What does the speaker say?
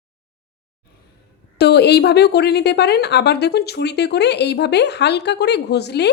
তো এইভাবেও করে নিতে পারেন। আবার দেখুন ছুরিতে করে এইভাবে হালকা করে ঘষলেই।